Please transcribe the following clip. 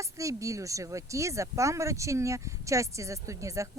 Біль у животі, запаморочення, часті застудні захворювання.